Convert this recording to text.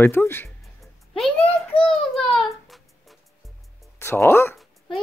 Wojtuś? Fajna głowa. Co?